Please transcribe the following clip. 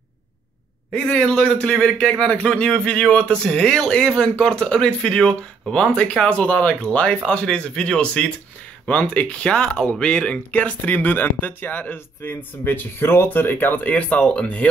Hey iedereen, leuk dat jullie weer kijken naar een gloednieuwe video. Het is heel even een korte update video, want ik ga zo dadelijk live als je deze video ziet. Want ik ga alweer een kerststream doen en dit jaar is het eens een beetje groter. Ik had het eerst al een heel